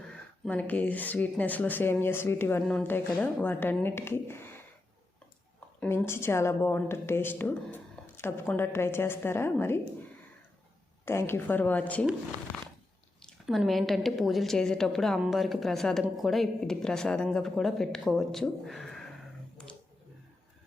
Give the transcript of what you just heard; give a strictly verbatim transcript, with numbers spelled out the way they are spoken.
మనకి స్వీట్నెస్లో సేమియా స్వీట్ ఇవన్నీ ఉంటాయి కదా, వాటన్నిటికీ మించి చాలా బాగుంటుంది టేస్టు. తప్పకుండా ట్రై చేస్తారా మరి? Thank you for watching. మనం ఏంటంటే పూజలు చేసేటప్పుడు అమ్మవారికి ప్రసాదం కూడా ఇది ప్రసాదంగా కూడా పెట్టుకోవచ్చు.